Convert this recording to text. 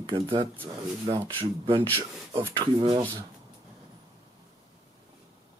Look at that large bunch of trimmers.